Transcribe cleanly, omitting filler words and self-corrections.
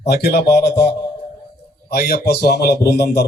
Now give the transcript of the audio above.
అఖిల భారత అయ్యప్ప స్వాముల బృందం.